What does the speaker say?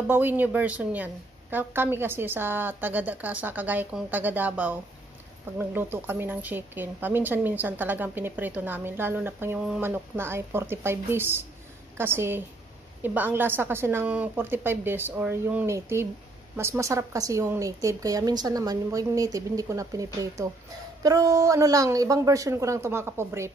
Dabawenyo version yan. Kami kasi sa kagaya kong taga Davao, pag nagluto kami ng chicken, paminsan-minsan talagang piniprito namin, lalo na pang yung manok na ay 45 days. Kasi iba ang lasa kasi ng 45 days or yung native. Mas masarap kasi yung native. Kaya minsan naman yung native hindi ko na piniprito. Pero ano lang, ibang version ko lang ito mga kapobre.